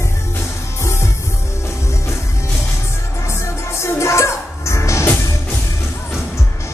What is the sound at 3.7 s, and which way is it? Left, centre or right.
Music, left.